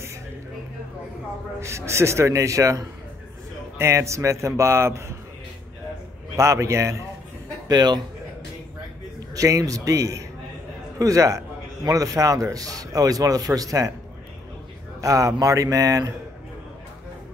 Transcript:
Sister Nisha, Ann Smith and Bob, Bob again, Bill, James B. Who's that? One of the founders. Oh, he's one of the first 10. Marty Mann.